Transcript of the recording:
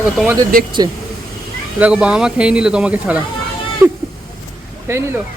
দেখো তোমাদের দেখছে, দেখো বাবা মা খেয়ে নিল তোমাকে ছাড়া, খেয়ে নিল।